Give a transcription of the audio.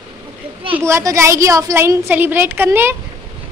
बुआ तो जाएगी ऑफलाइन सेलिब्रेट करने।